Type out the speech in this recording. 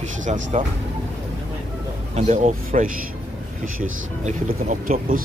Fishes and stuff, and they're all fresh fishes. If you look at octopus.